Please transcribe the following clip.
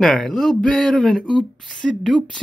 All right, a little bit of an oopsie doopsie.